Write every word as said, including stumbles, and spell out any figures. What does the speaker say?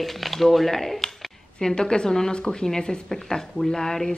dólares. Siento que son unos cojines espectaculares.